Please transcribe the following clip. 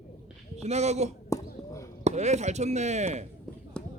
지나가고. 네, 잘 쳤네.